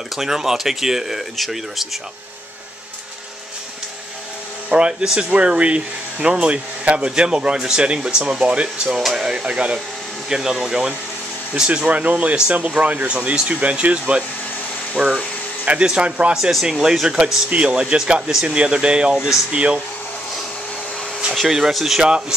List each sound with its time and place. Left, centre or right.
0.1 s speech: centre
4.6 s speech: centre
8.8 s speech: centre
16.6 s speech: centre
17.5 s speech: right
19.1 s speech: centre
19.5 s speech: right
21.4 s speech: centre